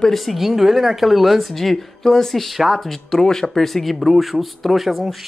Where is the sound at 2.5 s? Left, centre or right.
Centre.